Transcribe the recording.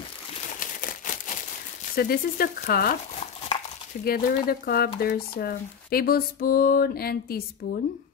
So this is the cup. Together with the cup, there's a tablespoon and teaspoon.